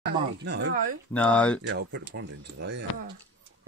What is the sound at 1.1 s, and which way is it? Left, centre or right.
Speech, centre.